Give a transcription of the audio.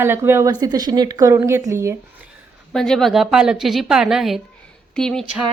पालक व्यवस्थित अशी नीट करून घेतली आहे. म्हणजे बघा, पालकची जी पानं आहेत ती मी छान.